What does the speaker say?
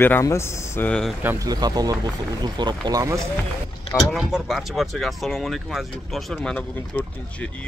Beramiz. Kamchilik xatolar bo'lsa, uzr so'rab qolamiz. Avvalambor barchaga assalomu alaykum, aziz yurtdoshlar. Mana bugun 4.